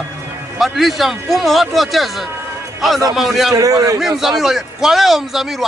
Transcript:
Badilisha mfumo, watu wacheze. Hayo ndio maoni yangu kwa leo. Mimi Mzamiru kwa leo, Mzamiru.